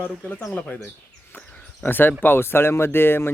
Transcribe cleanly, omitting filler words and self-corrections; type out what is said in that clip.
आरोग्याला चांगला फायदा आहे. साहेब, पावसाळ्यामध्ये.